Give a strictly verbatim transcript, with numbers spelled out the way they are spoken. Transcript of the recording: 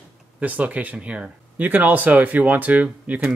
this location here. You can also, if you want to, you can